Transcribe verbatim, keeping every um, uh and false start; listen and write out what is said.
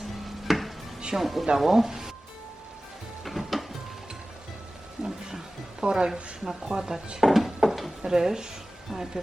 Się udało. Dobrze, pora już nakładać ryż. Najpierw